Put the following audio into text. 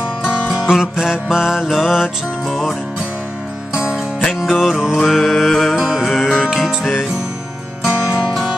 Gonna pack my lunch in the morning and go to work each day.